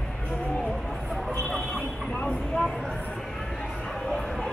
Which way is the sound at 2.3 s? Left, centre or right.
Centre.